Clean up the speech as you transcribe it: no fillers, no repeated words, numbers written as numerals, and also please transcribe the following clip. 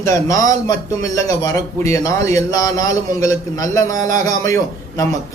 இந்த நாள் மட்டும் இல்லைங்க, வரக்கூடிய நாள் எல்லா நாளும் உங்களுக்கு நல்ல நாளாக அமையும். நம்ம.